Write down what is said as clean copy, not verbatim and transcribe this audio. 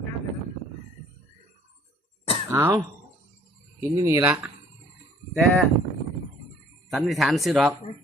เอา กินอยู่นี่ละ แต่ สันนิษฐานซื้อดอก